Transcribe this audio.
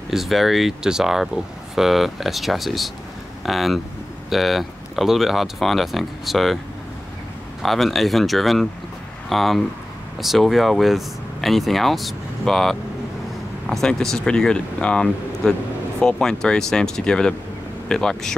Is very desirable for S chassis, and they're a little bit hard to find, I think. So I haven't even driven a Silvia with anything else, but I think this is pretty good. The 4.3 seems to give it a bit like